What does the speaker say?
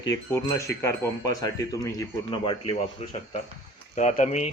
एक पूर्ण शिकार पंपासाठी तुम्ही ही पूर्ण बाटली वापरू शकता. तर आता मी